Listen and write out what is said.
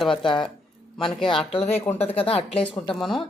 తర్వాత మనకి అట్ల రేకు ఉంటుంది కదా, అట్లు వేసుకుంటాం మనం.